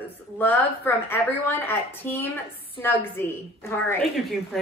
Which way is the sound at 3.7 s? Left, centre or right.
Centre.